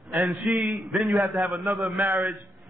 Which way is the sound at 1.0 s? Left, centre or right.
Centre.